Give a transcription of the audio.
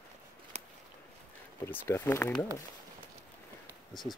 But it's definitely not. This is